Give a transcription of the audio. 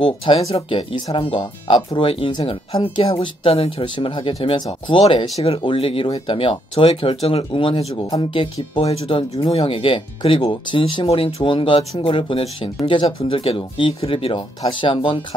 자연스럽게 이 사람과 앞으로의 인생을 함께 하고 싶다는 결심을 하게 되면서 9월에 식을 올리기로 했다며 저의 결정을 응원해주고 함께 기뻐해주던 윤호 형에게, 그리고 진심 어린 조언과 충고를 보내주신 관계자분들께도 이 글을 빌어 다시 한번.